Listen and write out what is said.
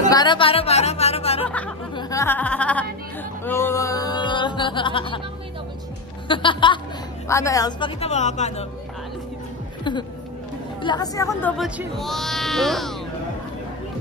Para. Paano, Els? Pakita mo nga, paano? Wala kasi akong double chin. Wow!